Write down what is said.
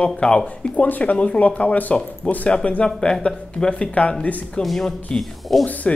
Local. E quando chegar no outro local, olha só, você apenas aperta que vai ficar nesse caminho aqui. Ou seja,